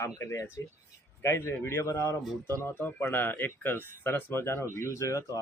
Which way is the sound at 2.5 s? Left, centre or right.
Left.